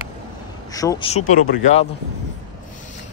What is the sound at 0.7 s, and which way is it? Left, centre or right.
Speech, centre.